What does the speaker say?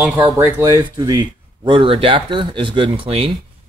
Loncar brake lathe to the rotor adapter is good and clean.